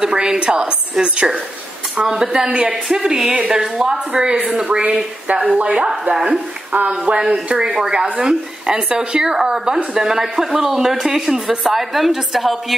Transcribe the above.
The brain tell us is true. But then the activity, there's lots of areas in the brain that light up then when during orgasm. And so here are a bunch of them, and I put little notations beside them just to help you.